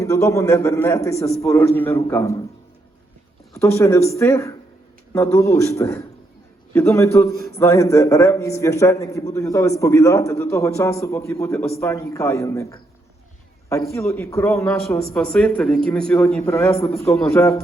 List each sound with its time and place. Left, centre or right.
0.0 s a man's voice: centre
3.5 s a man's voice: centre
16.7 s a man's voice: left
17.2 s a man's voice: centre